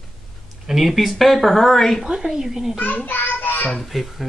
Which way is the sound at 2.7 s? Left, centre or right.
Left.